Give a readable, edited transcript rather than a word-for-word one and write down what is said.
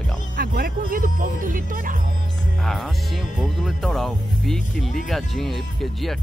Legal. Agora convido o povo do litoral. Ah, sim, o povo do litoral. Fique ligadinho aí, porque dia